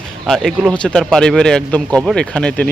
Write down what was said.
এগুলো হচ্ছে তার পারিবারিক একদম কবর। এখানে তিনি।